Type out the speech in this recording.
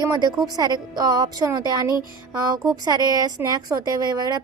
मध्ये खूप सारे ऑप्शन होते आणि खूप सारे स्नॅक्स होते वेगवेगळ्या.